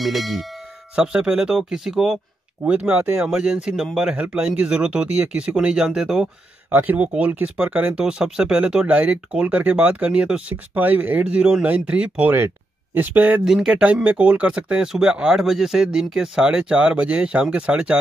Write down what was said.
मिलेगी। सबसे पहले तो किसी को कुवैत में आते हैं emergency number helpline की ज़रूरत होती है, किसी को नहीं जानते तो आखिर वो कॉल किस पर करें, तो सबसे पहले तो डायरेक्ट कॉल करके बात करनी है तो 65809348 इस पे दिन के टाइम में कॉल कर सकते हैं। सुबह 8 बजे से दिन के 4:30 बजे, शाम के 4:30।